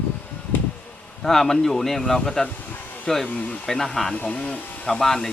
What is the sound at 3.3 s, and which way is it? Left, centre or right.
Speech, left.